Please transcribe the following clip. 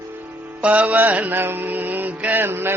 பவனம் கனல்.